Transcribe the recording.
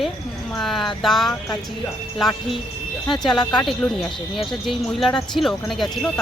দা, কাঁচি, লাঠি, হ্যাঁ, চেলা কাঠ এগুলো নিয়ে আসে। নিয়ে আসে যেই মহিলারা ছিল ওখানে গেছিলো।